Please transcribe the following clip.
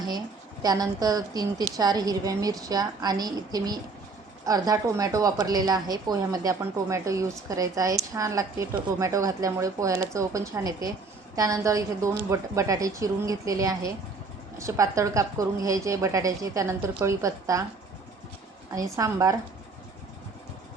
आहे. त्यानंतर 3 ते 4 हिरव्या मिरच्या आणि इथे मी अर्धा टोमॅटो वापरलेला आहे. पोह्यामध्ये आपण टोमॅटो यूज करायचा आहे, छान लागते टोमॅटो घातल्यामुळे पोह्याला चव पण छान येते. त्यानंतर इथे 2 बटाटे चिरून घेतलेले आहे, असे पातळ काप करून घ्यायचे बटाट्याचे. त्यानंतर कढीपत्ता आणि सांबार.